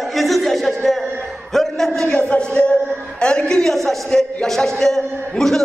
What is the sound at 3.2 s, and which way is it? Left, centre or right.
A man's voice, centre.